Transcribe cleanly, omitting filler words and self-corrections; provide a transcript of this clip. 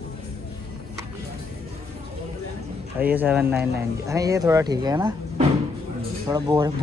भाई ये 799, हाँ ये थोड़ा ठीक है ना, थोड़ा बोर।